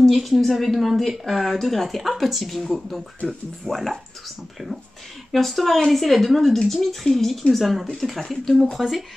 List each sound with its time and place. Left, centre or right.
0.0 s speech: centre
5.3 s speech: centre